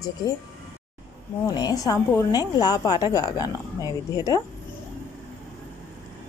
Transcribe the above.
එකේ මූණේ සම්පූර්ණයෙන් ලා පාට ගා ගන්නවා මේ විදිහට.